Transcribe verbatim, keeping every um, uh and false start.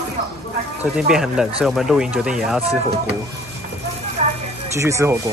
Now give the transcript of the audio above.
最近变很冷，所以我们露营决定也要吃火锅，继续吃火锅。